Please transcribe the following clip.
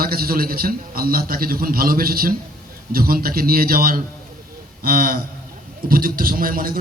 কাছে চলে গেছেন। আল্লাহ তাকে যখন ভালোবেসেছেন, যখন তাকে নিয়ে যাওয়ার উপযুক্ত সময় মনে।